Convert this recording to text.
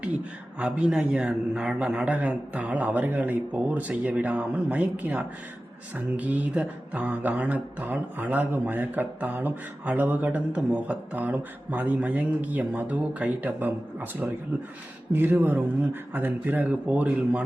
அபிநய நடனத்தால் அவர்களை போர் செய்யவிடாமல் மயக்கினார். சங்கீத கானத்தால் அழகு மயக்கத்தாலும் அளவு கடந்த மோகத்தாலும் மதிமயங்கிய மது கைடப அசுரர்கள் இருவரும் அதன் பிறகு போரில்.